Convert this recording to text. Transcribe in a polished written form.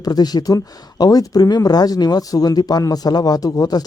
प्रदेश येथून अवैध प्रीमियम राजनिवास सुगंधी पान मसाला वाहतूक होत.